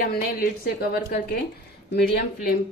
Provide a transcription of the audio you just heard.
हमने लिड से कवर करके मीडियम फ्लेम।